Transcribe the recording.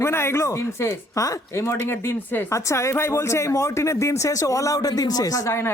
না এগুলো? দিন শেষ। হ্যাঁ, এই মর্টিনের দিন শেষ। আচ্ছা, এই ভাই বলছে এই মর্টিনের দিন শেষ, অল আউটের দিন শেষ। যায় না।